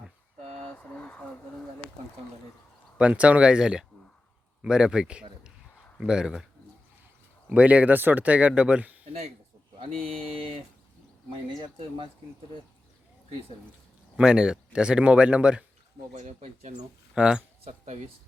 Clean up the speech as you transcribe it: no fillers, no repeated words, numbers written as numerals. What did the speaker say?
आता सर्व साधारण झाले 55 झाले. 55 गाय झाल्या बऱ्यापैकी. बरं बरं. बैल एकदा सोडताय का डबल? नाही, एकदा सोडतो आणि महिन्याच्या आत मास केली तर फ्री सर्व्हिस. महिन्याच्यात. त्यासाठी mobile number? Mobile 95 27.